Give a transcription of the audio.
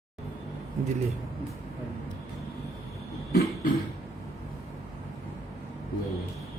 दिली. नाही.